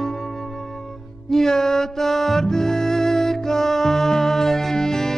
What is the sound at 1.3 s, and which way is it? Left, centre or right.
Music, centre.